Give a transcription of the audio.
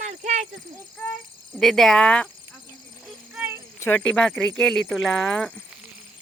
दिद्या, छोटी भाकरी केली तुला.